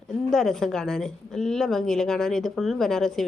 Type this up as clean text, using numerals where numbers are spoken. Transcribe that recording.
എന്താ രസം കാണാൻ, നല്ല ഭംഗിയില്ല കാണാൻ. ഇത് ഫുൾ ബനാറസി.